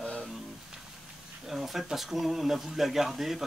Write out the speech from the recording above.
En fait, parce qu'on a voulu la garder, parce